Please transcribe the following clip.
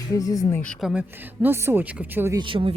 Зі знижками. Носочки в чоловічому.